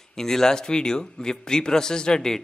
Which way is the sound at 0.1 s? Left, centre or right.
Centre.